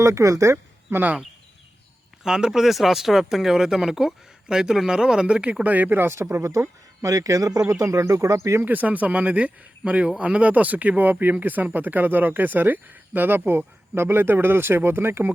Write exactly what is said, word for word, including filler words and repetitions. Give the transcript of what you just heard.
లోకి వెళ్తే మన ఆంధ్రప్రదేశ్ రాష్ట్ర వ్యాప్తంగా ఎవరైతే మనకు రైతులు ఉన్నారో వారందరికీ కూడా ఏపీ రాష్ట్ర ప్రభుత్వం మరియు కేంద్ర ప్రభుత్వం రెండు కూడా పీఎం కిసాన్ సమ్మాన్ నిధి మరియు అన్నదాత సుఖీభవ పీఎం కిసాన్ పథకాల ద్వారా ఒకేసారి దాదాపు డబ్బులు అయితే విడుదల చేయబోతున్నాయి. ఇక.